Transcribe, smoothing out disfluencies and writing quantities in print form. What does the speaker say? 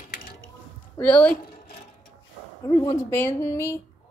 Really? Everyone's abandoned me?